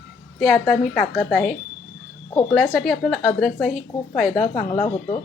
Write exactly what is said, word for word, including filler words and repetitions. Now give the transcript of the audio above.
ते आता मी टाकत आहे. खोकल्यासाठी आपल्याला अद्रकचाही खूप फायदा चांगला होतो.